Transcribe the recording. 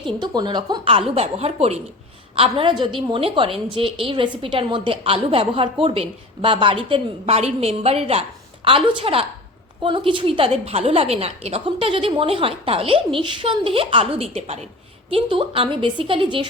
কিন্তু কোনো রকম আলু ব্যবহার করিনি। আপনারা যদি মনে করেন যে এই রেসিপিটার মধ্যে আলু ব্যবহার করবেন বা বাড়ির মেম্বারেরা আলু ছাড়া কোনো কিছুই তাদের ভালো লাগে না, এরকমটা যদি মনে হয় তাহলে নিঃসন্দেহে আলু দিতে পারেন। কিন্তু আমি বেসিক্যালি যে